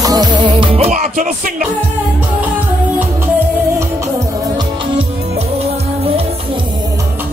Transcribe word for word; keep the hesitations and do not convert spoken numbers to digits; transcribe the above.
I want you to sing that.